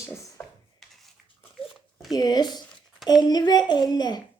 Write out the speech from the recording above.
100, 50 ve 50.